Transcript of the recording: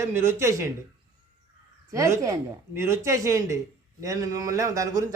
మీరు వచ్చేసేయండి. చేసేయండి. మీరు వచ్చేసేయండి, నేను మిమ్మల్ని దాని గురించి.